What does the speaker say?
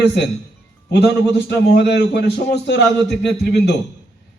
করেছেন। প্রধান উপদেষ্টা মহোদয়ের ওখানে সমস্ত রাজনৈতিক নেতৃবৃন্দ।